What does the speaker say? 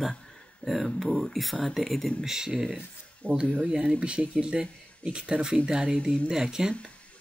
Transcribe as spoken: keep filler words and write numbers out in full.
Da bu ifade edilmiş oluyor. Yani bir şekilde iki tarafı idare edeyim derken.